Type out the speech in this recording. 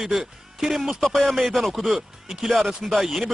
Kerim Mustafa'ya meydan okudu. İkili arasında yeni